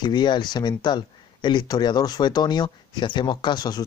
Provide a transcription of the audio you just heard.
Recibía el semental. El historiador Suetonio, si hacemos caso a sus